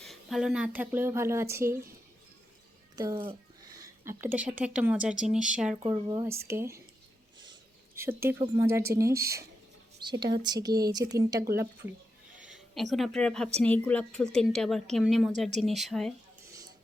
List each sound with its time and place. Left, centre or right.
0.0 s speech: centre
2.9 s a child's voice: centre
5.7 s speech: centre
8.2 s a woman's voice: centre
16.5 s music: centre